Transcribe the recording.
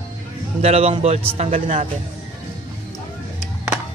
Yung dalawang bolts, tanggalin natin.